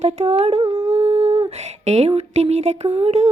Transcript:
తోడు, ఏ ఉట్టి మీద కూడు.